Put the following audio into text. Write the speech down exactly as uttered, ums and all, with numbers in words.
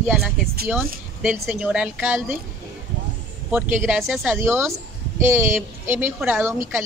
Y a la gestión del señor alcalde, porque gracias a Dios eh, he mejorado mi calidad.